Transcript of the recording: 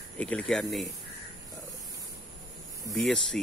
ඒ කියලා කියන්නේ BSc.